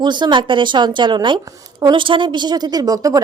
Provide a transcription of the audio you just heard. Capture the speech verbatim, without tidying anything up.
কুলসুম আক্তারের সঞ্চালনায় অনুষ্ঠানে বিশেষ অতিথির বক্তব্য।